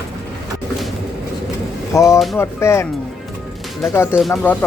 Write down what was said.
พอนวดแป้ง แล้วก็เติมน้ำร้อน